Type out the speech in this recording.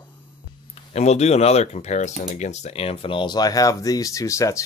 And we'll do another comparison against the Amphenol's. I have these two sets